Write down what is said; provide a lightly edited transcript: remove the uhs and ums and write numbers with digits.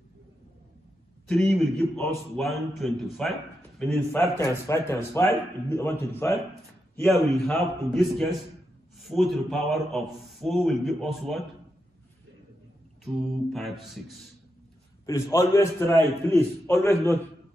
3 will give us 125, meaning 5 times 5 times 5 will be 125. Here we have, in this case, 4 to the power of 4 will give us what? 256. Please always try, please always note.